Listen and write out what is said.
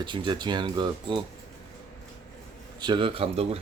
대충 대충 하는 것 같고 제가 감독을.